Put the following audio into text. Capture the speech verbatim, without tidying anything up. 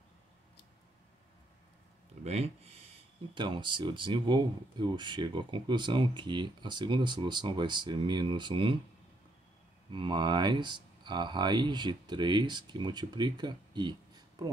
Tudo bem? Então, se eu desenvolvo, eu chego à conclusão que a segunda solução vai ser menos um mais a raiz de três que multiplica i.